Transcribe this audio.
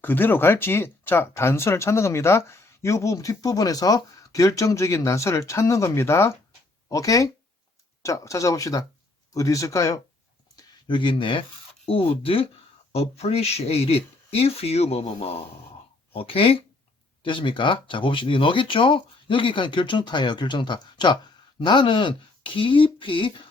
그대로 갈지. 자, 단서를 찾는 겁니다. 이 부분 뒷부분에서 결정적인 단서를 찾는 겁니다. 오케이? 자, 찾아봅시다. 어디 있을까요? 여기 있네. Would appreciate it if you 뭐뭐뭐. 오케이? 됐습니까? 자, 봅시다. 이거 나오겠죠? 여기가 결정타예요. 결정타. 자, 나는 깊이.